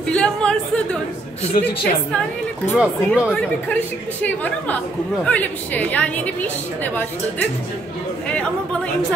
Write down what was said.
Bilen varsa dön. Şimdi kestaneyle kırmızıyı böyle bir karışık bir şey var ama öyle bir şey. Yani yeni bir işle başladık. Ama bana imza